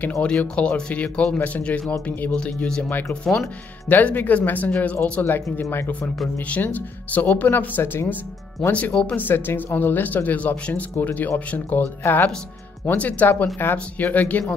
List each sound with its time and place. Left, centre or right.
0.2 s speech: centre
3.9 s speech: left
5.2 s speech: left
8.7 s speech: centre
9.3 s speech: left
9.8 s speech: left